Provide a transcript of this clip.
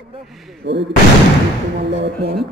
শহীদ পুষ্পমাল্য অর্পণ।